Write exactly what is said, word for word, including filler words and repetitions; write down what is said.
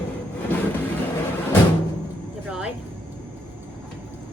เรียบร้อย